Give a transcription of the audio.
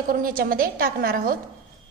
करून ह्याच्यामध्ये टाकणार आहोत.